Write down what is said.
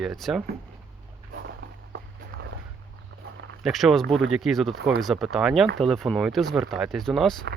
Якщо у вас будуть якісь додаткові запитання, телефонуйте, звертайтесь до нас.